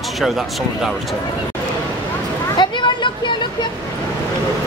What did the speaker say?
To show that solidarity. Everyone look here, look here.